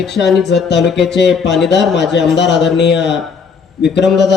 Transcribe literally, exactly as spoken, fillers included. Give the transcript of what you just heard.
अध्यक्ष आणि जत तालुक्याचे पाणीदार माजी आमदार आदरणीय विक्रमदादा.